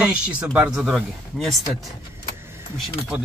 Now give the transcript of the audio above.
Części są bardzo drogie, niestety. Musimy podjąć.